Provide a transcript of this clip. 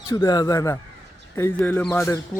কিছু দেওয়া যায় না। এই যে হলো মাঠের।